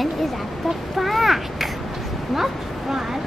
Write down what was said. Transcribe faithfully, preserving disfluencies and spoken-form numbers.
Is at the back, not front.